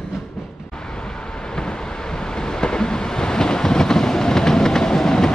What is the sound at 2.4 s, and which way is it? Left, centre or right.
Vehicle, left.